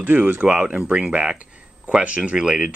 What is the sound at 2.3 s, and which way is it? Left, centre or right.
Speech, centre.